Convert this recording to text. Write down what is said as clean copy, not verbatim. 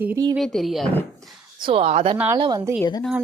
தெரியவே தெரியாது. ஸோ அதனால் வந்து எதனால்.